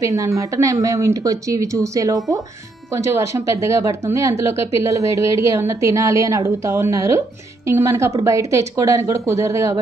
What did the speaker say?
అనమాట. మేము ఇంటికి వచ్చి ఇవి చూసేలోపు కొంచెం వర్షం పెద్దగా పడుతుంది. అంతలోకే పిల్లలు వేడివేడిగా ఏమన్నా తినాలి అని అడుగుతూ ఉన్నారు. ఇంక మనకు అప్పుడు బయట తెచ్చుకోవడానికి కూడా కుదరదు కాబట్టి.